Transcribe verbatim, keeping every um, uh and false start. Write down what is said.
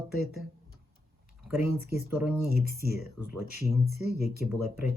Українській стороні, і всі злочинці, які були.